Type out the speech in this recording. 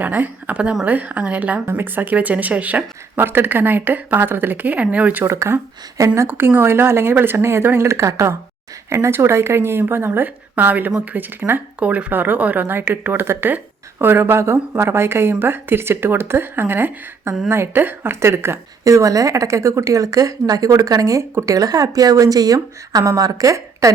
ആണ്. അപ്പോൾ നമ്മൾ അങ്ങനെയെല്ലാം മിക്സാക്കി വെച്ചതിന് ശേഷം വറുത്തെടുക്കാനായിട്ട് പാത്രത്തിലേക്ക് എണ്ണ ഒഴിച്ചു കൊടുക്കാം. എണ്ണ കുക്കിംഗ് ഓയിലോ അല്ലെങ്കിൽ വെളിച്ചെണ്ണ ഏത് വേണമെങ്കിലും എടുക്കാം കേട്ടോ. എണ്ണ ചൂടായി കഴിഞ്ഞ് കഴിയുമ്പോൾ നമ്മൾ മാവിൽ മുക്കി വെച്ചിരിക്കുന്ന കോളിഫ്ലവർ ഓരോന്നായിട്ട് ഇട്ട് കൊടുത്തിട്ട് ഓരോ ഭാഗവും വറവായി കഴിയുമ്പോൾ തിരിച്ചിട്ട് കൊടുത്ത് അങ്ങനെ നന്നായിട്ട് വറുത്തെടുക്കുക. ഇതുപോലെ ഇടയ്ക്കൊക്കെ കുട്ടികൾക്ക് ഉണ്ടാക്കി കൊടുക്കുകയാണെങ്കിൽ കുട്ടികൾ ഹാപ്പി ആവുകയും ചെയ്യും, അമ്മമാർക്ക്.